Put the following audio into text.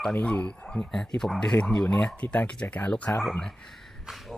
ตอนนี้อยู่นี่นะที่ผมเดินอยู่เนี่ยที่ตั้งกิจการลูกค้าผมนะ